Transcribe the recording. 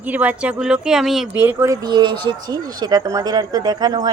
মুরগির বাচ্চাগুলোকে আমি বের করে দিয়ে এসেছি, সেটা তোমাদের আর কেউ দেখানো হয়।